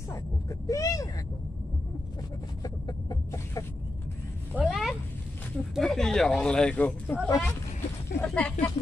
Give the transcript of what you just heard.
Aku geting aku. Boleh. Iya oleh ku. Oleh. Oleh.